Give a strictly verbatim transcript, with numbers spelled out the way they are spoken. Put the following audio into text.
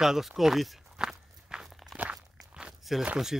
COVID se les considera.